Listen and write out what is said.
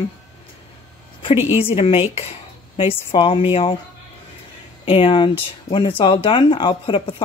Pretty easy to make. Nice fall meal. And when it's all done, I'll put up a